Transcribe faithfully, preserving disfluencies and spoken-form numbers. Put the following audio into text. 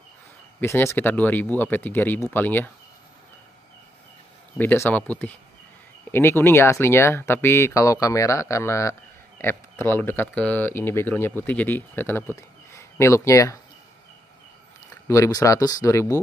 Biasanya sekitar dua ribu sampai tiga ribu paling ya. Beda sama putih. Ini kuning ya aslinya, tapi kalau kamera karena app terlalu dekat ke ini backgroundnya putih, jadi kelihatannya putih. Ini looknya ya. dua ribu seratus, dua ribu.